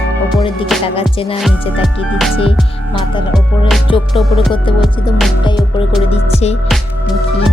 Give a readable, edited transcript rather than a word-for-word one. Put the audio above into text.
ওপরের দিকে তাকাচ্ছে না, নিচে তাকিয়ে দিচ্ছে। মাথার ওপরে, চোখটা ওপরে করতে বলছি তো মুখটাই ওপরে করে দিচ্ছে। কি।